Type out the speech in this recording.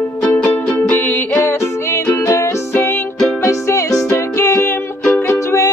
BS in Nursing, my sister Kim. Graduated.